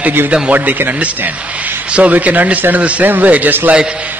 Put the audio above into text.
To give them what they can understand. So we can understand in the same way, just like